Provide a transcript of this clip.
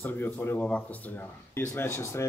Srbiji otvorila ovakva streljana. I sledeće srede.